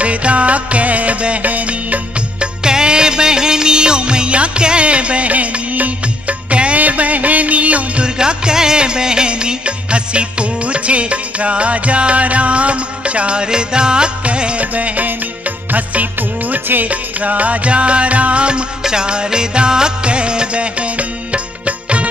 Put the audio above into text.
शारदा कै बहनी, कै बहनी ओ मैया कै बहनी, कै बहनी ओ दुर्गा कै बहनी। हसी पूछे राजा राम शारदा कै बहनी, हसी पूछे राजा राम शारदा कै बहनी।